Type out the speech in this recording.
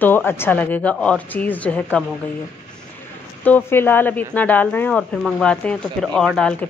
तो अच्छा लगेगा। और चीज़ जो है कम हो गई है, तो फ़िलहाल अभी इतना डाल रहे हैं और फिर मंगवाते हैं तो फिर और डाल के।